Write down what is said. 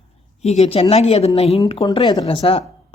ಹೀಗೆ ಚೆನ್ನಾಗಿ ಅದನ್ನು ಹಿಂಡ್ಕೊಂಡ್ರೆ ಅದರ ರಸ.